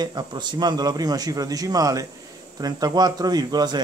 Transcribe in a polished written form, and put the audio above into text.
Approssimando la prima cifra decimale, 34,6.